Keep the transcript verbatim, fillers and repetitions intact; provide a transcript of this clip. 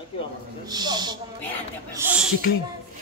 Chiclín.